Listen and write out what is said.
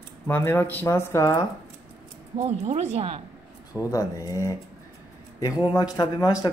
豆まきしますか？もう夜じゃん。そうだね。恵方巻き食べました。